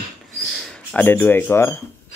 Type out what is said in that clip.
Ada dua ekor.